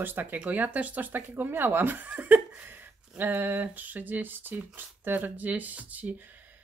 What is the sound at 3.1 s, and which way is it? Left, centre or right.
Speech, right.